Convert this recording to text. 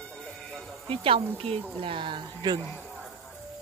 Phía trong kia là rừng.